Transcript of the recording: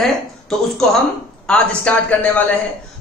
है, तो उसको हम आज स्टार्ट करने वाले हैं।